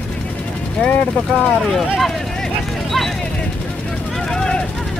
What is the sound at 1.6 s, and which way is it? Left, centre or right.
Speech, centre.